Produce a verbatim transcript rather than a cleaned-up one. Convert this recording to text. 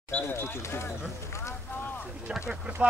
Чакаш.